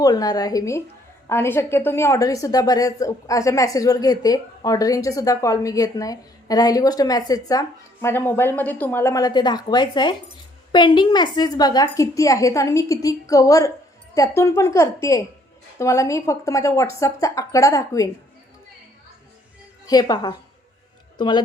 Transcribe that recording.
बोलणार आहे मी. आणि शक्यतो मी ऑर्डरीसुद्धा बऱ्याच अशा मॅसेजवर घेते, ऑर्डरिंगचे सुद्धा कॉल मी घेत नाही. राहिली गोष्ट मॅसेजचा, माझ्या मोबाईलमध्ये तुम्हाला मला ते दाखवायचं आहे. पेंडिंग मेसेज बघा किती आहेत आणि मी किती कवर त्यातून पण करते. तुम्हाला मी फक्त माझ्या व्हॉट्सअपचा आकडा दाखवेन. हे पहा तुम्हाला.